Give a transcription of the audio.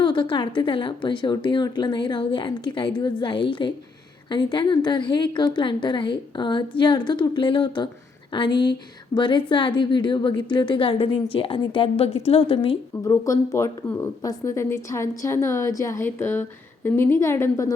होतं काढते त्याला, पण शेवटी म्हटलं नाही राहू दे, आणखी काही दिवस जाईल ते. आणि त्यानंतर हे एक प्लांटर आहे जे अर्धं तुटलेलं होतं आणि बरेच आधी व्हिडिओ बघितले होते गार्डनिंगचे आणि त्यात बघितलं होतं मी ब्रोकन पॉटपासनं त्यांनी छान छान जे आहेत मिनी गार्डन बनवलं.